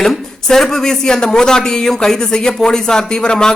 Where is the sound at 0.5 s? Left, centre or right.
Centre.